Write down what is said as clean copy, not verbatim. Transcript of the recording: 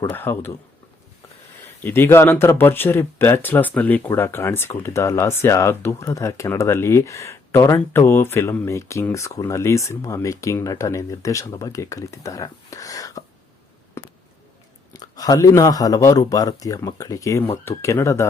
ಕೂಡ ಹೌದು. ಇದೀಗ ಅನಂತರ ಭರ್ಜರಿ ಬ್ಯಾಚುಲರ್ಸ್ನಲ್ಲಿ ಕೂಡ ಕಾಣಿಸಿಕೊಂಡಿದ್ದ ಲಾಸ್ಯ ದೂರದ ಕೆನಡಾದಲ್ಲಿ Toronto film making ಸ್ಕೂಲ್ನಲ್ಲಿ ಸಿನಿಮಾ ಮೇಕಿಂಗ್, ನಟನೆ, ನಿರ್ದೇಶನದ ಬಗ್ಗೆ ಕಲಿತಿದ್ದಾರೆ. ಅಲ್ಲಿನ ಹಲವಾರು ಭಾರತೀಯ ಮಕ್ಕಳಿಗೆ ಮತ್ತು ಕೆನಡಾದ.